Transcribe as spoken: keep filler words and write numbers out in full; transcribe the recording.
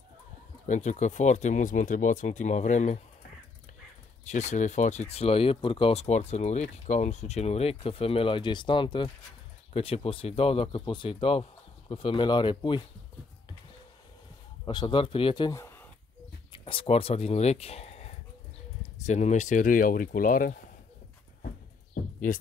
Pentru că foarte mulți mă întrebați în ultima vreme ce să le faceți la iepuri, că au scoarță în urechi, că au nu știu ce în urechi, că femela e gestantă, că ce pot să-i dau, dacă pot să-i dau, că femela are pui. Așadar, prieteni, scoarța din urechi se numește râie auriculară. Este